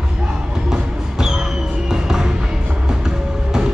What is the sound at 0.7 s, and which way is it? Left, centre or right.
Music, centre.